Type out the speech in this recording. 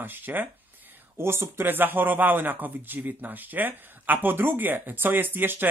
U osób, które zachorowały na COVID-19, a po drugie, co jest jeszcze